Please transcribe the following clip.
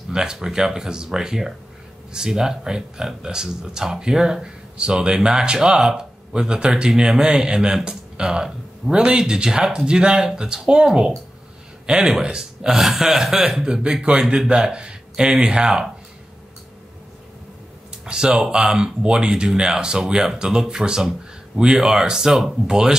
The next breakout, because it's right here. You see that, right? This is the top here. So they match up with the 13 EMA, and then really? Did you have to do that? That's horrible. Anyways, the Bitcoin did that anyhow. So what do you do now? So we have to look for some, we are still bullish.